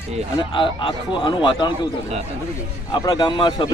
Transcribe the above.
અને આ આખું આનું વાતાવરણ કેવું થશે આપણા ગામમાં.